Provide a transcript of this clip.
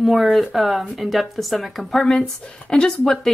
More in depth the stomach compartments and just what they